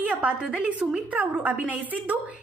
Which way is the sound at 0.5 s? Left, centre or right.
Right.